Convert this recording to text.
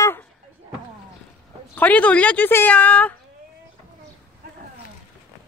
거리도 올려주세요.